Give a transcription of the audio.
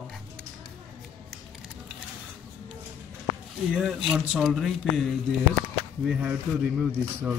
Here one soldering there, we have to remove this.